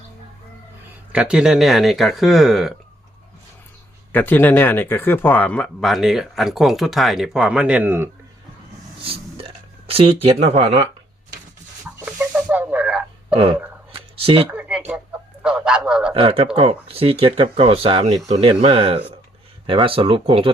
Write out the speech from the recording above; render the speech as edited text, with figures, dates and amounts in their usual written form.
กะที่แน่ๆนี่ก็คือพ่อมาบาดนี้อันโค้งสุดท้ายนี่พ่อมาเน้น47เนาะพ่อเนาะ ก็ต้องเลยล่ะ เออสี่ คือ47กับ93นั่นแหละ เออกับ947กับ93นี่ตัวเน้นมาให้ว่าสรุปโค้งสุด